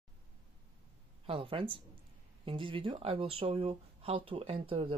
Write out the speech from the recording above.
Hello friends, in this video I will show you how to enter the